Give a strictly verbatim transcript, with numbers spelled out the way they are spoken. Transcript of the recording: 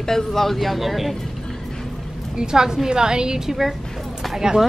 This was I was younger. You talk to me about any YouTuber? I got What?